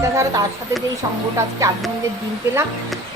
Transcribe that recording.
চিন্তাধারা, তার সাথে যেই সঙ্গটা আজকে আনন্দের দিন পেলাম।